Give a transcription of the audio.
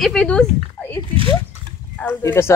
If it was, I'll do it. Dito sa